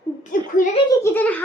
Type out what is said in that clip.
খুলে দেখি কি জানি।